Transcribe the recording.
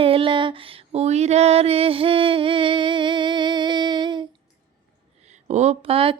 গেলা উইরা রে হে ও পাখি।